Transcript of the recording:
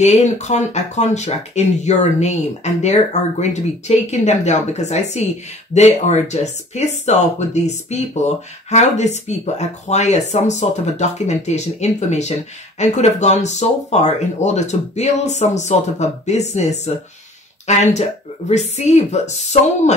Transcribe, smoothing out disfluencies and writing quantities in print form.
Gain a contract in your name, and they are going to be taking them down because I see they are just pissed off with these people, how these people acquire some sort of a documentation information and could have gone so far in order to build some sort of a business and receive so much.